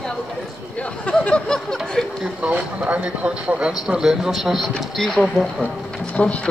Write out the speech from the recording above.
Wir brauchen eine Konferenz der Länderchefs in dieser Woche, sonst.